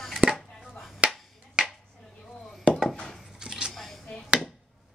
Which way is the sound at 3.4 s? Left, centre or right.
Centre.